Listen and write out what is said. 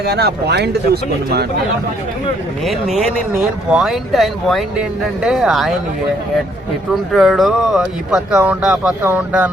కానీ ఆ పాయింట్ చూసుకుని మాట్లాడండి. నేను పాయింట్, ఆయన పాయింట్ ఏంటంటే ఆయన ఎటుంటాడో ఈ పక్క ఉంటా ఆ పక్క ఉంటా.